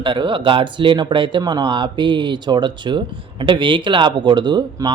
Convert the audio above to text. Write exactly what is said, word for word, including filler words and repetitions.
Guards లేనప్పుడు అయితే మనం ఆపి చూడొచ్చు. అంటే వెహికల్ ఆపకూడదు. మా.